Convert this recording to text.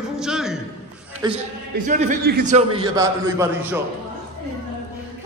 Too. Is there anything you can tell me about the new Buddy shop?